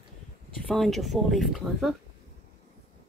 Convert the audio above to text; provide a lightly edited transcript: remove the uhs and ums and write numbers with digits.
To find your four-leaf clover.